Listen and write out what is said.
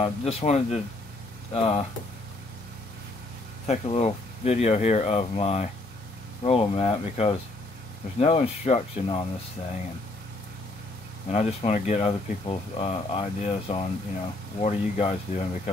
Just wanted to take a little video here of my Rollimat because there's no instruction on this thing, and I just want to get other people's ideas on, you know, what are you guys doing,